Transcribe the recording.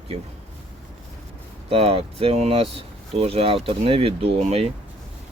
Так, це у нас теж автор невідомий.